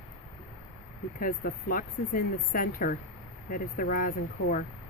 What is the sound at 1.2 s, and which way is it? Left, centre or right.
Speech, left.